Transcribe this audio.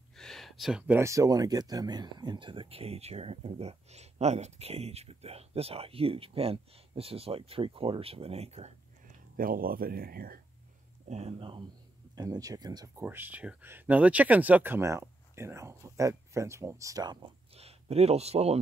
So, but I still want to get them into the cage here, or the, not the cage, but this is a huge pen. This is like 3/4 of an acre. They'll love it in here. And the chickens, of course, too. Now, the chickens, they'll come out, you know, that fence won't stop them, but it'll slow them.